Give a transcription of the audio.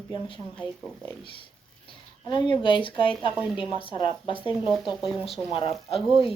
Lumpiang Shanghai ko, guys. Alam nyo guys, kahit ako hindi masarap, basta yung luto ko yung sumarap. Agoy!